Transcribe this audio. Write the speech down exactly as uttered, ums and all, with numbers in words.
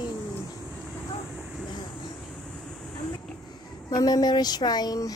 Mama Mary Shrine.